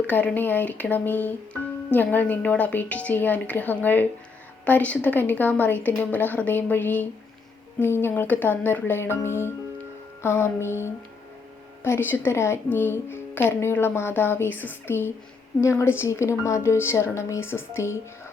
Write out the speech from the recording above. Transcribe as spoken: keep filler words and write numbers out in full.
കരുണയായിരിക്കണമേ. ഞങ്ങൾ നിന്നോട് അപേക്ഷിച്ച ഈ അനുഗ്രഹങ്ങൾ പരിശുദ്ധ കന്യകാമറിയത്തിന്റെ വിമലഹൃദയം വഴി നീ ഞങ്ങൾക്ക് തന്നരുളയണമേ. ആമീൻ. പരിശുദ്ധ രാജ്ഞി, കരുണയുള്ള മാതാവേ സ്വസ്തി. ഞങ്ങളുടെ ജീവനും മാധുര്യവും ശരണമേ സ്വസ്തി.